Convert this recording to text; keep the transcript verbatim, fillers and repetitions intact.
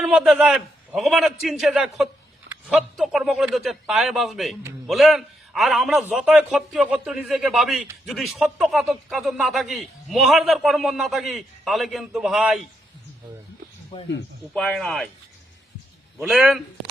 মধ্যে যায় ভগবানের চিনছে, যায় সত্য কর্ম করে দিচ্ছে, তাই বাঁচবে বলেন। আর আমরা যতই ক্ষত্রিয় ক্ষত্রিয় নিজেকে ভাবি, যদি সত্য কাজ না থাকি, মহারাজার কর্ম না থাকি, তাহলে কিন্তু ভাই উপায় নাই বলেন।